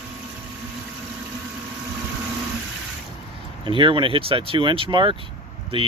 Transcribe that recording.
And here, when it hits that 2-inch mark, the